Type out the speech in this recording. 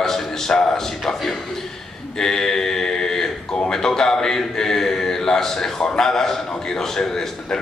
En esa situación. Como me toca abrir las jornadas, no quiero extenderme.